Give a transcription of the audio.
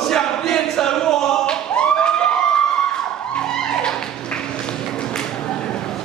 想变成我。